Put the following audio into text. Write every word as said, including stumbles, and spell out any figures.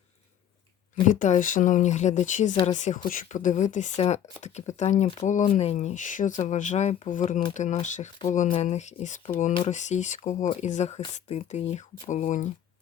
Вітаю, шановні глядачі. Зараз я хочу подивитися таке питання: полонені. Що заважає повернути наших полонених із полону російського і захистити їх у полоні?